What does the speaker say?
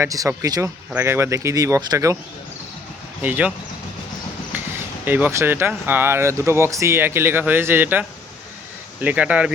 দেখাচ্ছি সব কিছু। তার আগে একবার দেখিয়ে দিই বক্সটাকেও। এই যে এই বক্সটা যেটা, আর দুটো বক্সই একই লেখা হয়েছে, যেটা লেখাটা আর।